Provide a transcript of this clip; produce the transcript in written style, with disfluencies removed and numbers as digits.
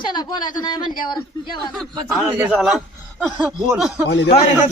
बोलायचं नाही म्हणल्यावर देवाला. आनंद झाला. बोल.